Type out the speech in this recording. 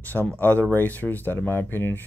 Some other racers that, in my opinion,